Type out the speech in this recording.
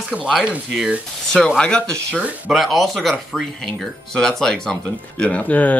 Couple items here. So I got the shirt, but I also got a free hanger. So that's like something, you know.